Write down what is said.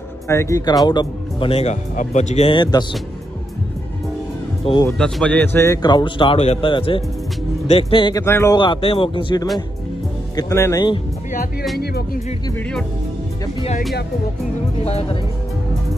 है कि क्राउड अब बनेगा। अब बज गए हैं 10, तो 10 बजे से क्राउड स्टार्ट हो जाता है। वैसे देखते हैं कितने लोग आते हैं वॉकिंग स्ट्रीट में, कितने नहीं। अभी आती रहेंगी वॉकिंग स्ट्रीट की वीडियो, जब भी आएगी आपको वॉकिंग जरूर दिखाया करेंगे।